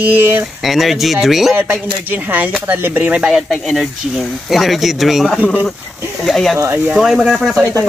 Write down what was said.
Energy drink? May bayad pa yung energy ha. Hindi pa tayo libre, may bayad pa yung energy. Energy drink. Ayan. Oh, ayan. So ngayon maghanap na pa rin tayo.